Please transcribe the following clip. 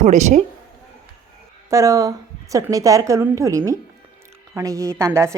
थोडेसे. तर चटणी तयार करून ठेवली मी आणि तांदळाचं.